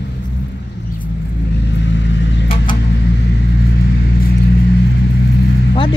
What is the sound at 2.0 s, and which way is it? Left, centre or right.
Vehicle, left.